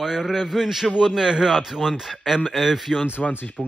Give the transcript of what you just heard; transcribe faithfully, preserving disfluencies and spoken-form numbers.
Eure Wünsche wurden erhört und M L vierundzwanzig.